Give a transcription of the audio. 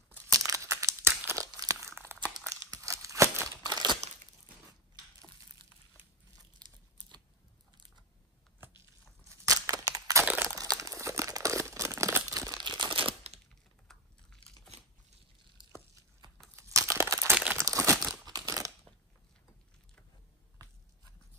(no speech)